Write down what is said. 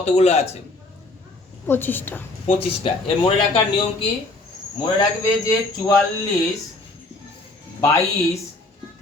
কতগুলো আছে? 25টা। 25টা। এর মনে রাখার নিয়ম কি? মনে রাখবে যে 44, 22।